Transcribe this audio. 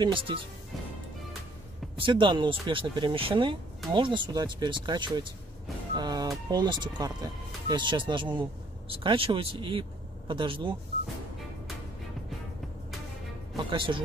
Переместить. Все данные успешно перемещены. Можно сюда теперь скачивать полностью карты. Я сейчас нажму «Скачивать» и подожду, пока сижу.